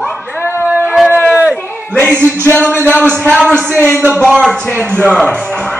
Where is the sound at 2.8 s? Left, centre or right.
Left.